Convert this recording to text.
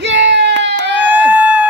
Yeah!